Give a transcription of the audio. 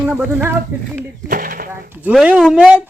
ને બધું ના આવે, ફિરકી બિરકી. જોયું ઉમેદ?